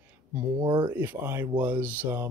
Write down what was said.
More if I was